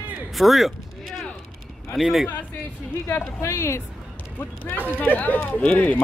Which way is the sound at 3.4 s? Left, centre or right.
Left.